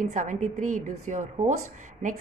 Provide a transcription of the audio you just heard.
73, it is your host. Next.